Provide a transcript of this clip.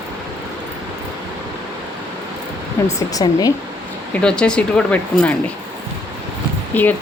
6 అండి. ఇటు వచ్చేసి ఇటు కూడా పెట్టుకున్నా అండి. ఈ.